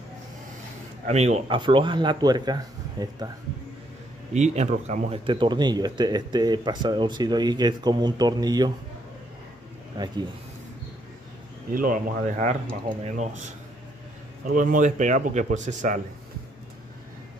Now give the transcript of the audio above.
Amigo, aflojas la tuerca esta y enroscamos este tornillo, este pasadorcito ahí que es como un tornillo aquí. Y lo vamos a dejar más o menos, no lo podemos despegar porque después se sale.